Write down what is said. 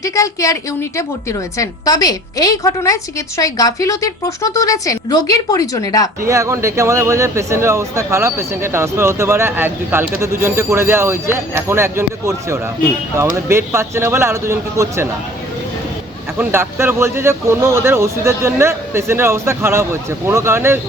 Critical care ইউনিটে ভর্তি রয়েছেন। তবে এই ঘটনায় চিকিৎসায় গাফিলতির প্রশ্ন তুলেছেন রোগীর পরিজনেরা। ঠিক এখন ডেকে আমাদের বলছে পেশেন্টের অবস্থা খারাপ, পেশেন্টকে ট্রান্সফার হতে পারে। কালকে তো দুজনকে করে দেওয়া হয়েছে, এখনও একজনকে করছে ওরা। তো আমাদের বেড পাচ্ছে না বলে আরও দুজনকে করছে না। এখন ডাক্তার বলছে যে কোনো ওদের ওষুধের জন্য পেশেন্টের অবস্থা খারাপ হচ্ছে, কোনো কারণে।